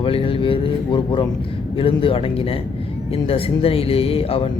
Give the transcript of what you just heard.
கவலைகள் வேறு ஒருபுறம் எழுந்து அடங்கின. இந்தச் சிந்தனையிலேயே அவன்.